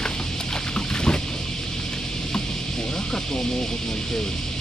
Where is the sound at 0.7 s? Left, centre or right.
Left.